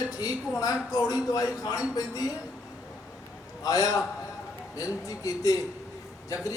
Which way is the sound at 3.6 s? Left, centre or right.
Left.